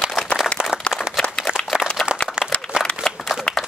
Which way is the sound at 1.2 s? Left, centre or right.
Left.